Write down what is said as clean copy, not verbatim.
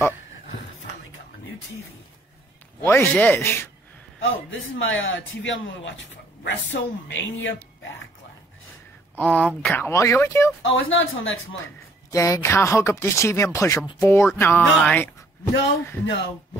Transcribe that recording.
I finally got my new TV. What is this? Oh, this is my TV I'm going to watch for WrestleMania Backlash. Can I watch it with you? Oh, it's not until next month. Then can I hook up this TV and play some Fortnite? No, no, no.